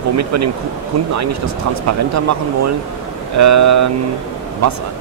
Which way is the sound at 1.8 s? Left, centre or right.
Right.